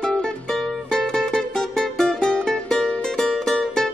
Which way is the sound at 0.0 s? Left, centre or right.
Centre.